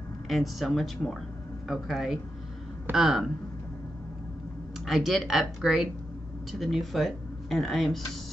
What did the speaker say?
And so much more. Okay. I did upgrade to the new foot, and I am